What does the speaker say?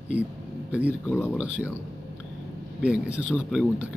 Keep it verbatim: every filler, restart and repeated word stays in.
Y pedir colaboración. Bien, esas son las preguntas que